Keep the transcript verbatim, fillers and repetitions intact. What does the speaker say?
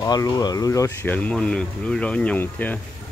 Lú ở lú rau xiên muôn lú rau nhồng thế.